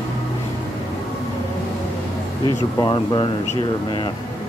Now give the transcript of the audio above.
These are barn burners here, man.